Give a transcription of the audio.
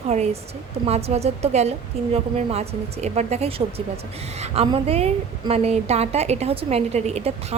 ঘরে এসছে। তো মাছ বাজার তো গেল, 3 রকমের মাছ এনেছে। এবার দেখাই সবজি বাজার। আমাদের মানে ডাঁটা এটা হচ্ছে ম্যান্ডেটারি, এটা।